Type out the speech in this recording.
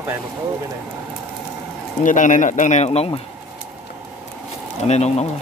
Về một khu bên này. Nhưng đằng này nó nóng mà. Đằng này nó nóng rồi.